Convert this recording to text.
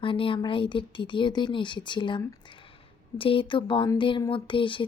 মানে আমরা ঈদের দ্বিতীয় দিন এসেছিলাম। যেহেতু বন্ধের মধ্যে এসে।